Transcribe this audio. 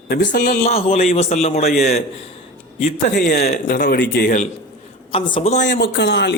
நபி ஸல்லல்லாஹு அலைஹி வஸல்லமுடைய இத்தகைய நடவடிக்கைகள் அந்த சமுதாய மக்களால்